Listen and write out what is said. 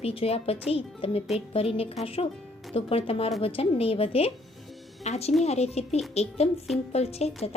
જોયા પછી તમે પેટ ભરીને ખાશો તો પણ તમારું વજન નહીં વધે. આજની આ રેસીપી એકદમ સિમ્પલ છે, છતાં.